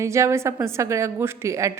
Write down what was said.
आणि ज्यावेळेस आपण सगळ्या गोष्टी ॲट